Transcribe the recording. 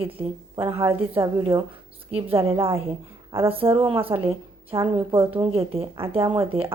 घेतली, पण हळदीचा व्हिडिओ स्किप झालेला आहे. आता सर्व मसाले छान मी परतून घेते आणि त्यामध्ये.